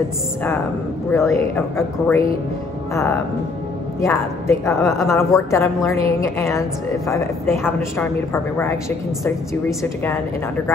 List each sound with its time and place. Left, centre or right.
1.1 s speech: centre
4.0 s speech: centre